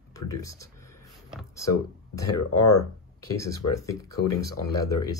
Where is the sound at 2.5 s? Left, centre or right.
Left.